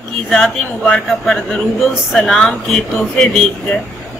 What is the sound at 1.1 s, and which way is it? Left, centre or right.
A man's voice, centre.